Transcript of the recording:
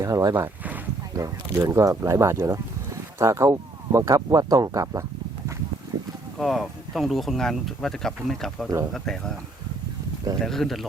500 บาท เนาะเดือนก็หลายบาทอยู่เนาะ ถ้าเขาบังคับว่าต้องกลับล่ะ ก็ต้องดูคนงานว่าจะกลับหรือไม่กลับก็ เหรอ แล้วแต่เขา แต่ แต่ก็คือเดือดร้อน